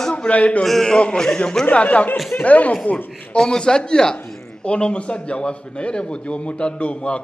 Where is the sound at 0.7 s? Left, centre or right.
Centre.